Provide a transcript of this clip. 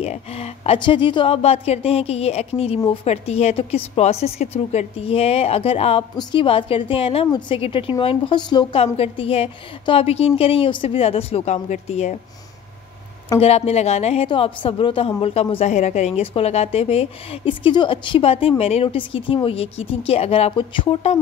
है। अच्छा जी, तो अब बात करते हैं कि ये एक्नी रिमूव करती है तो किस प्रोसेस के थ्रू करती है। अगर आप उसकी बात करते हैं ना मुझसे कि ट्रेटिनोइन बहुत स्लो काम करती है, तो आप यकीन करें ये उससे भी ज़्यादा स्लो काम करती है। अगर आपने लगाना है तो आप सब्र व तहम्मुल का मुज़ाहिरा करेंगे इसको लगाते हुए। इसकी जो अच्छी बातें मैंने नोटिस की थी वो ये की थी कि अगर आपको छोटा